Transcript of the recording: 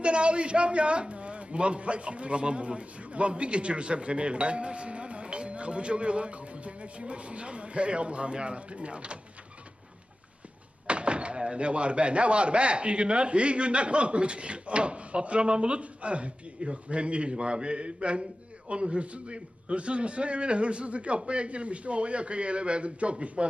Ağlayacağım ya. Ulan hay Abdurrahman Bulut. Ulan bir geçirirsem seni elime. Kapı çalıyor lan kapı. Hey Allah'ım yarabbim ya. Ne var be, ne var be? İyi günler. İyi günler. Abdurrahman Bulut. Yok ben değilim abi. Ben onun hırsızıyım. Hırsız mısın? Evine hırsızlık yapmaya girmiştim ama yakayı ele verdim. Çok pişman.